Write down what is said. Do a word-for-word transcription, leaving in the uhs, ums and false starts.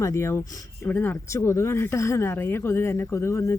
മതിയാവും. ഇവിടെ നിറച്ച് കൊതുകാണ് കേട്ടോ, നിറയെ കൊതുക് തന്നെ. കൊതുക് വന്ന്.